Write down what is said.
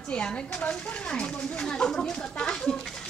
Trẻ nó cứ bấm suốt ngày. Bấm suốt ngày nó mà điếc cả tai.